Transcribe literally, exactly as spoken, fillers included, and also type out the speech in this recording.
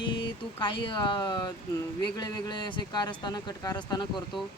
की तू काही अ, वेगळे वेगळे असे कारस्थानं कटकारस्थानं करतो.